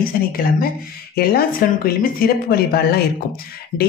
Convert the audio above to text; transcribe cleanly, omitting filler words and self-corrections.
சனிக்கிழமை எல்லா சிவன் கோயிலுமே சிறப்பு வழிபாடெலாம் இருக்கும்.